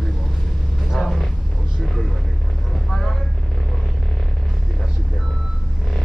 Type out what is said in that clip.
我小區係你係咯。呢架司機。